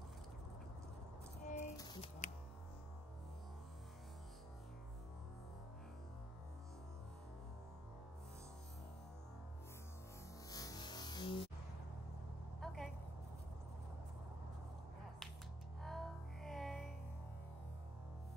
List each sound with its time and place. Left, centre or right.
1.4 s a sound: left
2.2 s music: left
10.5 s music: centre
12.5 s vehicle: centre
15.8 s music: centre